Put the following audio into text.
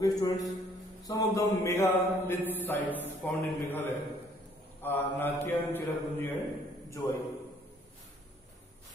Okay students, some of the megalith sites found in Meghalaya are Nartiang, Cherrapunji and Jowai.